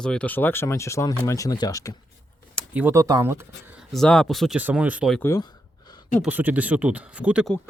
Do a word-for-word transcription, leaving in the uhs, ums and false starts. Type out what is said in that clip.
То що легше, менше шланги, менше натяжки. І от там от, за, по суті, самою стойкою, ну, по суті, десь отут, в кутику.